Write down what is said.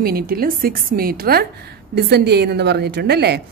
മിനിറ്റിൽ 6 metre descend ചെയ്യുന്നെന്ന് പറഞ്ഞിട്ടുണ്ട് അല്ലേ?